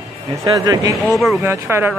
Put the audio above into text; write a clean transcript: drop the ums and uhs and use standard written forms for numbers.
It says they're game over. We're gonna try that.